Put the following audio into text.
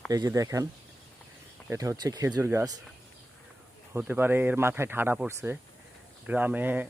এই যে দেখেন, এটা হচ্ছে খেজুর গাছ, হতে পারে এর মাথায় ঠাডা পড়ছে। গ্রামে।